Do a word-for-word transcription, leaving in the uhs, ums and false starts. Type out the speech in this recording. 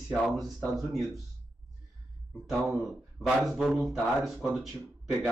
Nos Estados Unidos. Então, vários voluntários, quando te pegaram